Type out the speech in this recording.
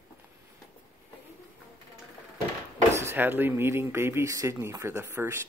This is Hadley meeting baby Sydney for the first